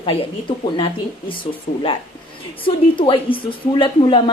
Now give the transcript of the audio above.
Kaya dito po natin isusulat. So dito ay isusulat mo lamang.